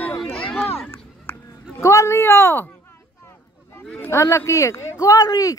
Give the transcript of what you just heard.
Go on, Leo. Unlucky. Go on, Rick.